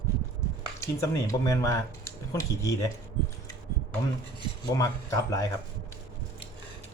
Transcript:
กินส่ำนี้บ่แม่นว่าเป็นคนขี้ถี่เด้ ผมบ่มักกับหลายครับ